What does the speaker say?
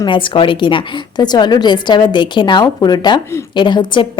Match করে কিনা। তো চলো ড্রেসটা এবার দেখে নাও পুরোটা। এটা হচ্ছে।